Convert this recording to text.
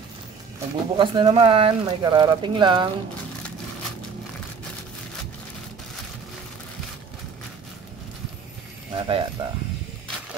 Magbubukas na naman, may kararating lang. Kaya ta.